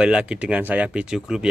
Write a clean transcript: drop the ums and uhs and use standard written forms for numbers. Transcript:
Kembali lagi dengan saya Bejo Group ya.